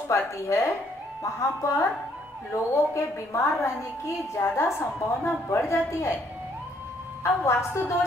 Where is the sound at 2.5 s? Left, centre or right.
Left.